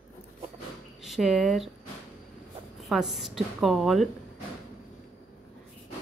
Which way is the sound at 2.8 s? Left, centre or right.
Centre.